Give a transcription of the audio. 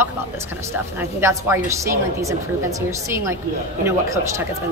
About this kind of stuff. And I think that's why you're seeing like these improvements, and you're seeing like, you know, what Coach Tuckett's been